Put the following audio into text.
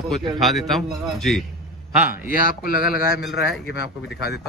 आपको दिखा देता हूँ जी। हाँ, ये आपको लगा लगाया मिल रहा है, ये मैं आपको भी दिखा देता हूँ।